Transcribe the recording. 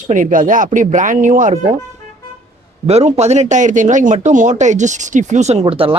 பண்ணியிருக்காது, அப்படியே பிராண்ட் நியூவாக இருக்கும். வெறும் 18,500 ரூவாய்க்கு மட்டும் Moto edge 60 fusion கொடுத்துடலாம்.